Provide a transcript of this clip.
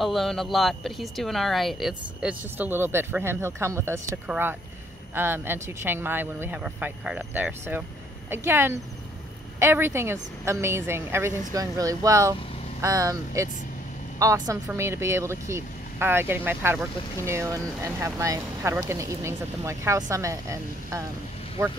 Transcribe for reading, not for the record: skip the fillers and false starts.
Alone a lot, but he's doing all right. It's just a little bit for him. He'll come with us to Korat and to Chiang Mai when we have our fight card up there. So again, everything is amazing. Everything's going really well. It's awesome for me to be able to keep getting my pad work with Pinu and have my pad work in the evenings at the Muay Khao Summit and work.